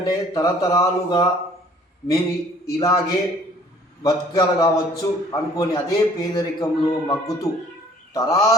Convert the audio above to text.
అంటే తరతరాలుగా మేము ఇలాగే బతకగలవచ్చు అనుకొని అదే పేదరికంలో మగ్గుతూ.